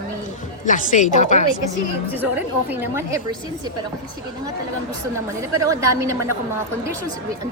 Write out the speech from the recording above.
Last say, dapat. Oo, eh, kasi si Zoren okay naman ever since eh. Pero kasi sige na nga, talagang gusto naman nila. Pero ang dami naman ako mga conditions. Ang